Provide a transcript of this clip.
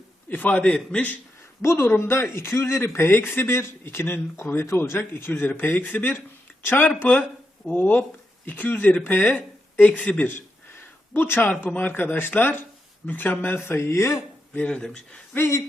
ifade etmiş. Bu durumda 2 üzeri p eksi 1, 2'nin kuvveti olacak 2 üzeri p eksi 1 çarpı hop 2 üzeri p eksi 1. Bu çarpım arkadaşlar mükemmel sayıyı verir demiş. Ve ilk